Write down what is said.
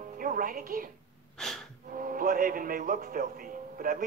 You're right again. Blüdhaven may look filthy, but at least.